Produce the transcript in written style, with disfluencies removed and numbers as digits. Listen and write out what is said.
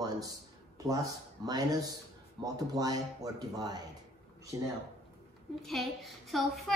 Ones, plus, minus, multiply, or divide. Chanel. Okay, so first.